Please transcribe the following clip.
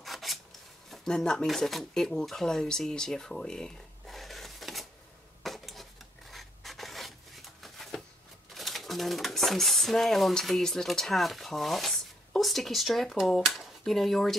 And then that means it will close easier for you. And then some snail onto these little tab parts, or sticky strip, or, you know, your